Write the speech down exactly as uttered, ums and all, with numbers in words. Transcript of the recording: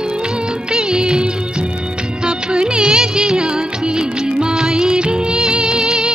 पीर अपने जिया की माई रे।